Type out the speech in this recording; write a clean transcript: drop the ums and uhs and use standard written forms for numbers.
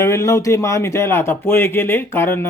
Jewel नव्हते, मग आम्ही त्याला आता पोहे केले, कारण.